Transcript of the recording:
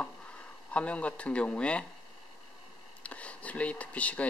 화면 같은 경우에 슬레이트 PC가